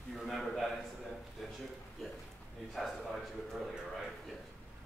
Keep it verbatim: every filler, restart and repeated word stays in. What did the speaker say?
You remember that incident, didn't you? Yes. You testified to it earlier, right? Yes.